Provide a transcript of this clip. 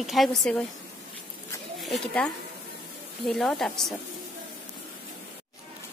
বিষাই গৈছেগৈ। এইকেইটা ধুই লওঁ তাৰপিছত।